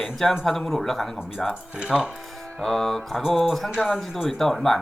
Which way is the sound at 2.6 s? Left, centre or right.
Centre.